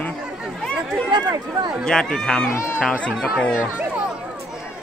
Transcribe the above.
ญาติธรรมชาวสิงคโปร์